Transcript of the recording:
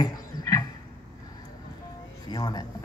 Feeling it.